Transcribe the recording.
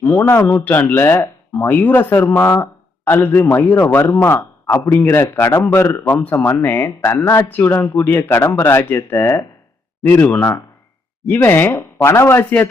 3ஆம் நூற்றாண்டுல மயூர சர்மா அல்லது மயூரவர்மா அப்படிங்கிற கடம்பர் வம்ச மன்னன் தன்னாட்சியுடன் கூடிய கடம்ப ராஜ்யத்தை நிறுவனான். இவன் பணவாசிய